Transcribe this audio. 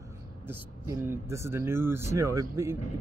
This is the news, you know.